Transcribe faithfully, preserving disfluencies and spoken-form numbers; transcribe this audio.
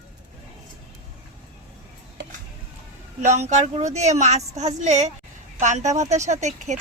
লঙ্কার গুঁড়ো দিয়ে মাছ ভাজলে পান্তা ভাতের সাথে খেতে।